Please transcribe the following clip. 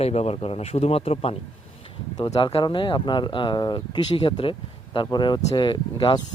ব্যবহার করে না, শুধুমাত্র পানি। তো যার কারণে আপনার কৃষিক্ষেত্রে, তারপরে হচ্ছে গাছ।